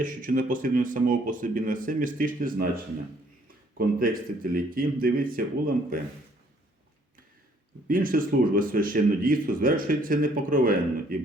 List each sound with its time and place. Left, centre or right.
0.0 s speech: right
7.9 s speech: right